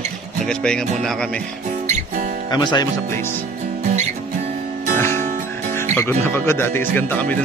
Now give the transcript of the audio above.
So guys, pahinga muna kami. Ay, masahe mo sa place. Pagod na pagod. Dati is ganda kami dun.